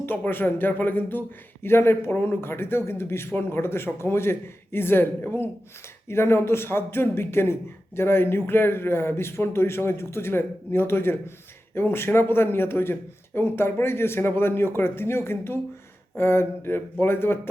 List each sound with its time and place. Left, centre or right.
0.0 s a man's voice: left